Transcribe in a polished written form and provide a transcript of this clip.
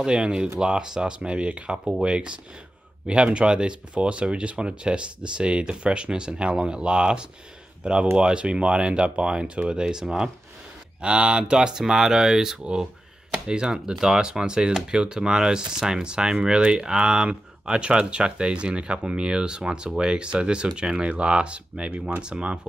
Probably only lasts us maybe a couple weeks. We haven't tried these before, so we just want to test to see the freshness and how long it lasts. But otherwise, we might end up buying two of these a month. Diced tomatoes, well, these aren't the diced ones, these are the peeled tomatoes, the same and same really. I try to chuck these in a couple meals once a week, so this will generally last maybe once a month.